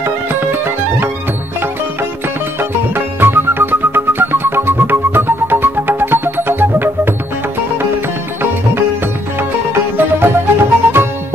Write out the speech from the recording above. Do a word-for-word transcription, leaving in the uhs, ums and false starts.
(no speech)